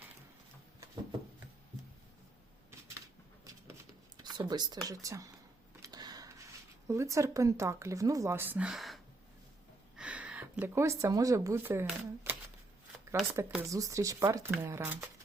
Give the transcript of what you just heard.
Особисте життя. Лицар Пентаклів. Ну, власне, для когось це може бути якраз таки зустріч партнера.